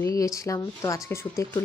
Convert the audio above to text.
গিয়েছিলাম, তো আজকে শুতে একটু।